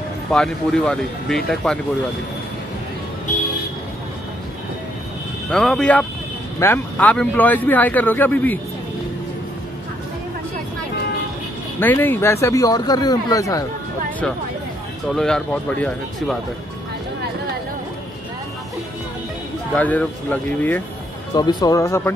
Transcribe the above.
पानी पूरी वाली, बीटेक पानी पूरी वाली। मैम अभी आप, मैम आप एम्प्लॉयज भी हाई कर रहे हो क्या अभी भी? नहीं नहीं, वैसे अभी और कर रहे हो एम्प्लॉयज हायर? अच्छा चलो यार, बहुत बढ़िया है, अच्छी बात है। गाजर लगी हुई है। तो अभी थोड़ा सा अपन।